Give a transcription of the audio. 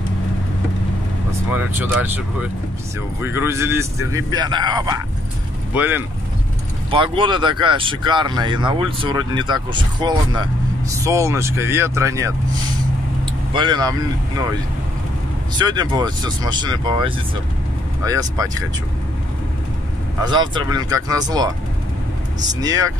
Посмотрим, что дальше будет. Все, выгрузились, ребята, опа! Блин, погода такая шикарная, и на улице вроде не так уж и холодно. Солнышко, ветра нет. Блин, а ну, сегодня было все с машины повозиться, а я спать хочу. А завтра, блин, как назло. Снег.